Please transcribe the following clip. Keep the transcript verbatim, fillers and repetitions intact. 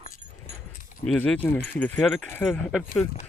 Wie ihr seht, sind viele Pferdeäpfel.